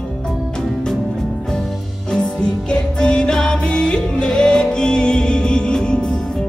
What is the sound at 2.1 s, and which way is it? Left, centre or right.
Music, centre.